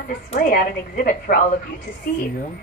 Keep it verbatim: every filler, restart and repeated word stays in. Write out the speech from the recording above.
Display at an exhibit for all of you to see.